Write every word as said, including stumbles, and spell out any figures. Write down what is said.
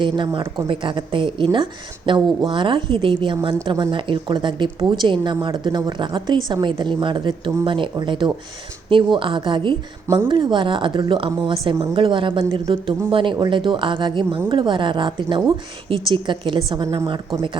ಮಾಡ್ಕೊಬೇಕಾಗತ್ತೆ. ಇನ್ನು ನಾವು ವಾರಾಹಿ ದೇವಿಯ ಮಂತ್ರವನ್ನು ಹೇಳ್ಕೊಳ್ಳೋದಾಗಲಿ, ಪೂಜೆಯನ್ನು ಮಾಡೋದು ನಾವು ರಾತ್ರಿ ಸಮಯದಲ್ಲಿ ಮಾಡಿದ್ರೆ ತುಂಬಾ ಒಳ್ಳೆಯದು. ನೀವು ಹಾಗಾಗಿ ಮಂಗಳವಾರ, ಅದರಲ್ಲೂ ಅಮಾವಾಸ್ಯೆ ಮಂಗಳವಾರ ಬಂದಿರೋದು ತುಂಬಾ ಒಳ್ಳೆಯದು. ಹಾಗಾಗಿ ಮಂಗಳವಾರ ರಾತ್ರಿ ನಾವು ಈ ಚಿಕ್ಕ ಕೆಲಸವನ್ನು ಮಾಡ್ಕೊಬೇಕಾಗತ್ತೆ.